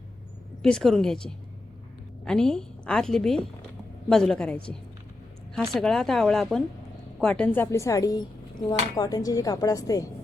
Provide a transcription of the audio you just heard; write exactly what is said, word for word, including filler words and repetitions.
Piece करून घ्यायचे आणि आतली बी बाजूला करायची. हा सगळा आता आवळा आपण कॉटनचा आपली साडी किंवा कॉटनचे जे कापड असते.